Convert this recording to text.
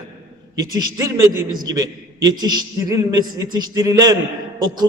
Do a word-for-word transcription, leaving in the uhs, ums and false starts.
Yetiştirmediğimiz gibi yetiştirilmesi, yetiştirilen okul.